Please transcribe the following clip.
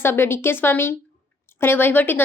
સભ્ય ડીકે સ્વામી અને વહીવટી.